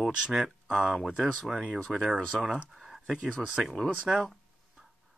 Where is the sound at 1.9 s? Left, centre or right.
Right.